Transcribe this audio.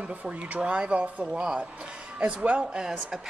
Before you drive off the lot, as well as a